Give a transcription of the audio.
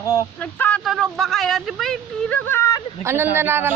Nagtatanong ba kayo? Di ba hindi naman? Anong nararamdaman?